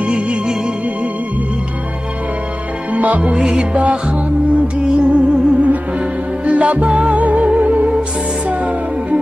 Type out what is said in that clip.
Mao'y bahanding labaw sa.